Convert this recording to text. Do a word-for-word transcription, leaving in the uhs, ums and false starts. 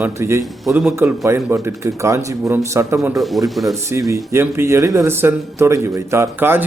மாற்றியை பொதுமக்கள் பயன்பாட்டிற்கு காஞ்சிபுரம் சட்டமன்ற உறுப்பினர் C V M P Ezhilarasan தொடங்கி வைத்தார். காஞ்சி.